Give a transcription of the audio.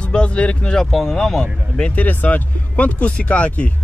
Dos brasileiros aqui no Japão, não é não, mano? É bem interessante. Quanto custa esse carro aqui?